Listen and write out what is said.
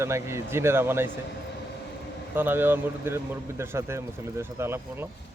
নাকি জিনেরা বানাইছে। তখন আমি আমার মুরব্বীদের সাথে, মুসল্লিদের সাথে আলাপ করলাম।